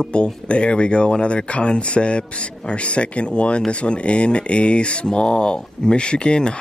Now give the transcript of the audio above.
Purple. There we go, another Concepts. Our second one, this one in a small. Michigan.